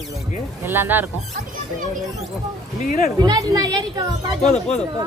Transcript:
எல்லாம் தான் இருக்கும். போதும் போதும்.